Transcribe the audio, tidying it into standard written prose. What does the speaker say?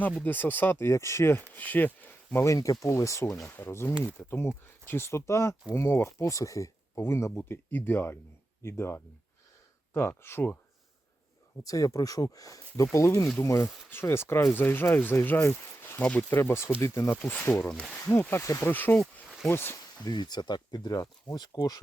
Буде сосати, як ще маленьке поле соняха, розумієте? Тому чистота в умовах посухи повинна бути ідеальною. Ідеальною. Так, що? Оце я пройшов до половини, думаю, що я з краю заїжджаю, заїжджаю, мабуть, треба сходити на ту сторону. Ну, так я пройшов, ось, дивіться, так підряд. Ось кошик.